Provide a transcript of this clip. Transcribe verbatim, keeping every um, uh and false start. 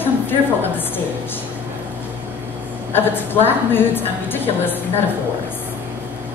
Become fearful of the stage, of its black moods and ridiculous metaphors.